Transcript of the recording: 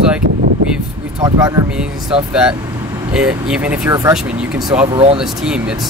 Like we've talked about in our meetings and stuff that even if you're a freshman, you can still have a role in this team. It's